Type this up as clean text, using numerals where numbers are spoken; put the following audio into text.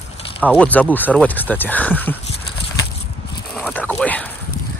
А, вот забыл сорвать, кстати. Вот такой.